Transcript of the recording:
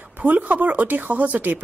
ভুল খবৰ অতি সহজতেই।